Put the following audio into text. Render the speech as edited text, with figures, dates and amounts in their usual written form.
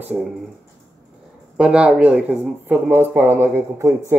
But not really, because for the most part, I'm like a complete saint.